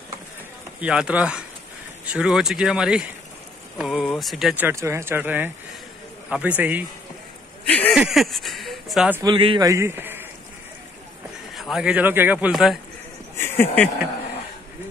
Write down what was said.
यात्रा शुरू हो चुकी है हमारी और सीढ़ियाँ चढ़ रहे हैं अभी से ही। सांस फूल गई भाई की। आगे चलो क्या क्या फूलता है।